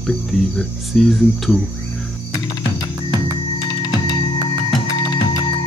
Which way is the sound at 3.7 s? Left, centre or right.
Left.